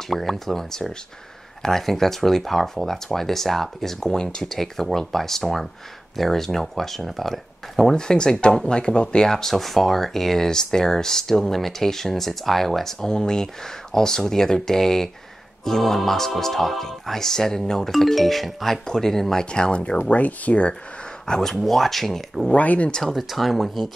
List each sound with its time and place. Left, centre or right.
0.1 s speech: centre
4.5 s speech: centre
7.9 s speech: centre
13.0 s speech: centre
19.5 s speech: left
20.0 s speech: left
21.3 s speech: centre
22.5 s speech: left
23.0 s speech: centre